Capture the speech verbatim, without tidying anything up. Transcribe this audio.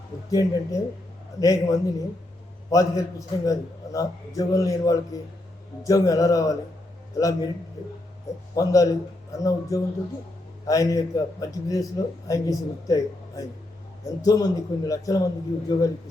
వృత్తి ఏంటంటే అనేక మందిని ఉపాధి కల్పించడం కాదు, నా ఉద్యోగం లేని వాళ్ళకి ఉద్యోగం ఎలా రావాలి, ఎలా మీరు పొందాలి అన్న ఉద్యోగంతో ఆయన యొక్క మధ్యప్రదేశ్లో ఆయన చేసే వృత్తి. ఆయన ఎంతోమంది కొన్ని లక్షల మందికి ఉద్యోగాలు.